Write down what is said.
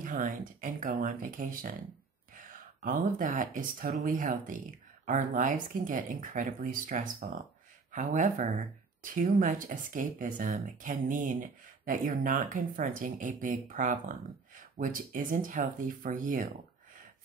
Behind and go on vacation. All of that is totally healthy. Our lives can get incredibly stressful. However, too much escapism can mean that you're not confronting a big problem, which isn't healthy for you.